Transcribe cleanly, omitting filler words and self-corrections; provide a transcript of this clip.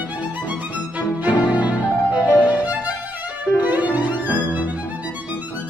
(no speech)